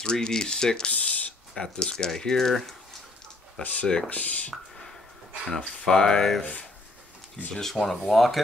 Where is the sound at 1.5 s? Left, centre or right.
Left.